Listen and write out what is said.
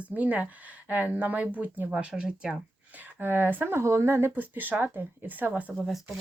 Зміни на майбутнє ваше життя. Саме головне — не поспішати, і все у вас обов'язково.